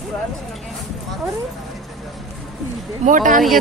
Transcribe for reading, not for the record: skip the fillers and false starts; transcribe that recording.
ମୋଟା।